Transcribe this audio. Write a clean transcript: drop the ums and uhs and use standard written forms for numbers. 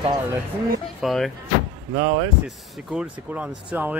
Parle. Pareil. Non, ouais, c'est cool, c'est cool en style en vrai.